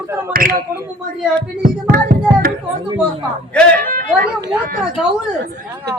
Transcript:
குடும்பம் மாட்டியா பின்ன இது மாதிரி இருந்தா எப்படி திறந்து போறான்? ஒரே மூத்திர கவுரு.